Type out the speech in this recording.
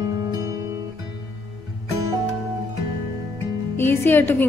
Easy ആയിട്ട്.